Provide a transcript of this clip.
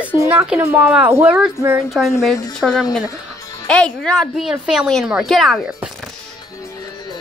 Knocking them all out. Whoever's married, trying to marry each other, I'm gonna. Hey, you're not being a family anymore. Get out of here.